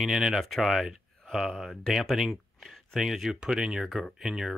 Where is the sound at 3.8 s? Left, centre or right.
Centre.